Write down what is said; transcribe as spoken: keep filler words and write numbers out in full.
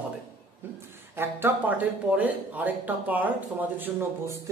হবে। একটা পার্টের পরে আরেকটা পার্ট তোমাদের জন্য বুঝতে।